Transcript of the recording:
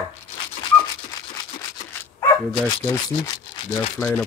You guys can see they are flying up.